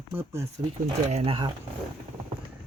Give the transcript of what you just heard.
เมื่อเปิดสวิตช์กุญแจนะครับ